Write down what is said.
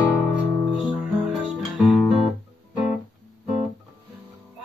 Eso no lo esperé.